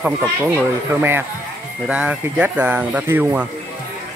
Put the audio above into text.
Phong tục của người Khmer, người ta khi chết là người ta thiêu mà.